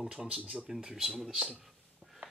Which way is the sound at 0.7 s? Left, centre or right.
Centre.